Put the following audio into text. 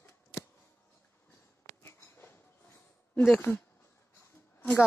দেখুন।